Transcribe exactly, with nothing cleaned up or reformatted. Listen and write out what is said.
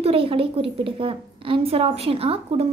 துறைகளை குறிப்பிடுக. Answer option ஆ, குடும்ப.